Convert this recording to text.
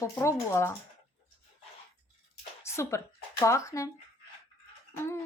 Попробувала. Супер пахне.